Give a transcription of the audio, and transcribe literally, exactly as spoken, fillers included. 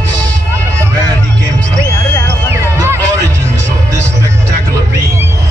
Where he came from. The origins of this spectacular being.